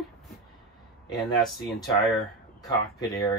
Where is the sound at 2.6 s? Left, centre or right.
Centre.